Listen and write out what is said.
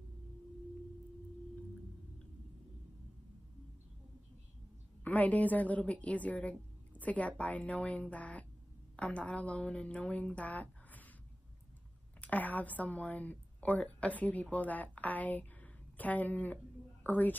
My days are a little bit easier to get by knowing that I'm not alone and knowing that I have someone or a few people that I can reach.